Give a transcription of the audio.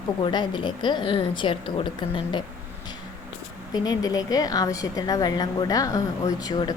ഉപ്പ് കൂടെ ഇതിലേക്ക് ചേർത്ത് കൊടുക്കുന്നുണ്ട്. പിന്നെ ഇതിലേക്ക് ആവശ്യത്തിനുള്ള വെള്ളം കൂടെ ഒഴിച്ചു കൊടുക്കും.